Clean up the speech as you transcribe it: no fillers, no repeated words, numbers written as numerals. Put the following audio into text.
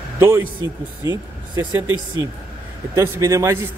255 65. Então esse pneu é mais